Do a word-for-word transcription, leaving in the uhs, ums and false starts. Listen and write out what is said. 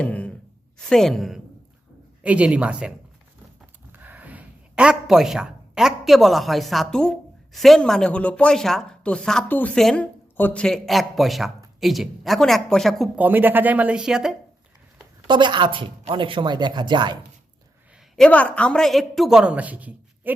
সেন, এই যে লিমা সেন। এক পয়সা, এককে বলা হয় সাতু, সেন মানে হলো পয়সা, তো সাতু সেন হচ্ছে এক পয়সা। এই যে এখন এক পয়সা খুব কমই দেখা যায় মালয়েশিয়াতে, তবে আছে, অনেক সময় দেখা যায়। এবার আমরা একটু গণনা শিখি।